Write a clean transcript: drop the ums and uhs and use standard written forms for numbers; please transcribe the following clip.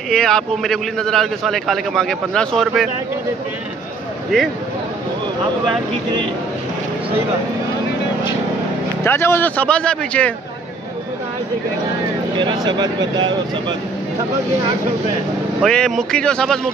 ये आपको मेरी उंगली नजर आ रही है, इस वाले काले का मांगे 1500 रुपये। जी आप बाहर खींच रहे हैं, सही बात। चाचा वो जो सबज है पीछे, सबज बताओ, सबज 800 रुपये। और ये मुखी जो सबज।